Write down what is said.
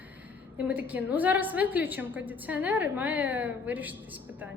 І ми такі: "Ну, зараз виключимо кондиціонер, і має вирішитись питання".